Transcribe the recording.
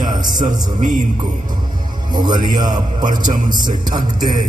सरजमीन को मुगलिया परचम से ढक दे।